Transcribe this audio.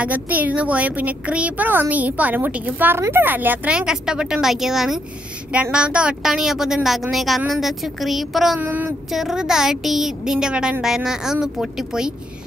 അകത്ത് ഇരുന്ന് പോയ പിന്നെ ക്രീപ്പർ വന്ന് ഈ പാലം പൊട്ടിക്കും. പറഞ്ഞിട്ട് കാര്യമില്ല, അത്രയും കഷ്ടപ്പെട്ടുണ്ടാക്കിയതാണ്. രണ്ടാമത്തെ വട്ടാണ് ഞാൻ അപ്പോൾ ഇത് ഉണ്ടാക്കുന്നത്. കാരണം എന്താ വെച്ചാൽ ക്രീപ്പർ വന്നൊന്ന് ചെറുതായിട്ട് ഈ ഇതിന്റെ ഇവിടെ ഉണ്ടായിരുന്ന അതൊന്ന് പൊട്ടിപ്പോയി.